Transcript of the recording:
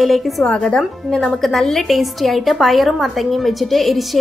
ലേക്ക് സ്വാഗതം. ഇന്ന് നമുക്ക് നല്ല ടേസ്റ്റി ആയിട്ട് പയറും മത്തങ്ങയും വെച്ചിട്ട് എരിശ്ശേരി.